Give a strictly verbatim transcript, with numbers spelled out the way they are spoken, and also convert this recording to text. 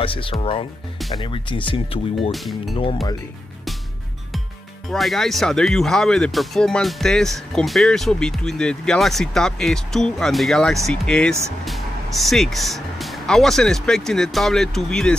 Around and everything seems to be working normally. Alright guys, uh, there you have it, the performance test comparison between the Galaxy Tab S two and the Galaxy S six. I wasn't expecting the tablet to be the